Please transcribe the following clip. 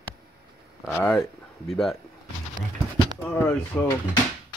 All right, be back. All right, so.